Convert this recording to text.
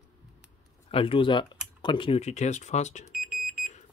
I'll do the continuity test first.